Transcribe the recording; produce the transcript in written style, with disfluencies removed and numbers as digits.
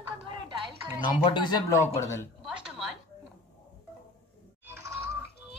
ନମ୍ବରଟିକୁ ସେ ବ୍ଲକ୍ କରିଦେଲେ। ବର୍ତ୍ତମାନ।